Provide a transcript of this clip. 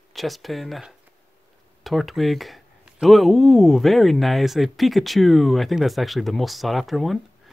Chespin, Turtwig. Oh, ooh, very nice. A Pikachu. I think that's actually the most sought after one.